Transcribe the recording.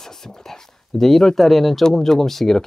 있었습니다. 이제 1월 달에는 조금씩 이렇게.